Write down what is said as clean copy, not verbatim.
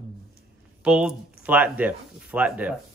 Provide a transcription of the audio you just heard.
Full flat diff. Flat diff.